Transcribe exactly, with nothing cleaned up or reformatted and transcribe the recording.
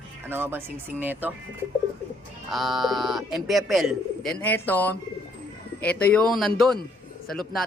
Ano nga bang singsing nito? Ah, M P F L. Then ito, ito yung nandun sa loop natin.